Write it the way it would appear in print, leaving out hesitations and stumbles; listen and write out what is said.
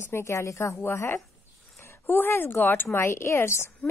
इसमें क्या लिखा हुआ है? Who has got my ears?